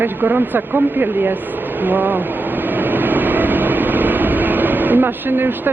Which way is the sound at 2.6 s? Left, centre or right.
Right.